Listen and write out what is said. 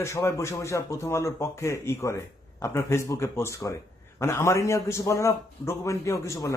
সবাই বসে বসে প্রথম আলোর পক্ষে করে, আপনার ফেসবুকে পোস্ট করে, মানে আমার নিয়েও কিছু বলে না, ডকুমেন্ট নিয়েও কিছু বলে না।